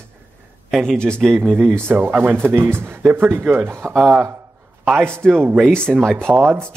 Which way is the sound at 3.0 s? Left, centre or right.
Right.